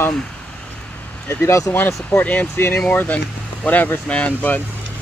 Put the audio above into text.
If he doesn't want to support AMC anymore, then whatever's, man. But